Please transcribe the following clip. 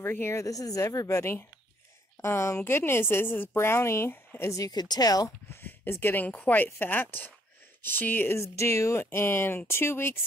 Over here, this is everybody. Good news is Brownie, as you could tell, is getting quite fat. She is due in 2 weeks.